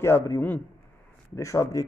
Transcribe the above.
Aqui abrir um. Deixa eu abrir.